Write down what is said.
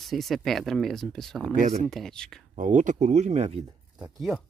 Isso é pedra mesmo, pessoal, não é sintética. Ó, outra coruja, minha vida. Tá aqui, ó.